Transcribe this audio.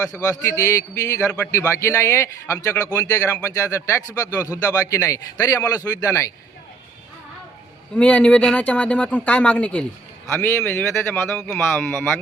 वस्तीत एक बीही घरपट्टी बाकी नाही आहे. आमच्याकडे कोणत्याही ग्रामपंचायतचा टॅक्स सुद्धा बाकी नाही, तरी आम्हाला सुविधा नाही. तुम्ही या निवेदनाच्या माध्यमातून काय मागणी केली? आम्ही निवेदनाच्या माध्यमातून मागणी.